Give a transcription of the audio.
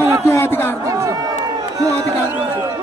त्यो अधिकार दिन्छु, त्यो अधिकार दिन्छु।